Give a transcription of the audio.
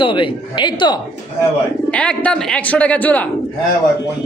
হবে, এই তো? হ্যাঁ ভাই। একদম 100 টাকা জোড়া। হ্যাঁ ভাই।